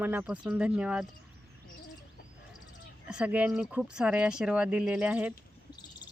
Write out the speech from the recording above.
मनापासून धन्यवाद. सगळ्यांनी खूप सारे आशीर्वाद दिलेले आहेत.